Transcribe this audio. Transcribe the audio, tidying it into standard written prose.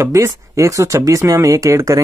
126 में हम एक ऐड करेंगे।